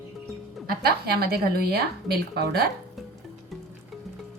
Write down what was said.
आता ह्यामध्ये घालूया मिल्क पावडर.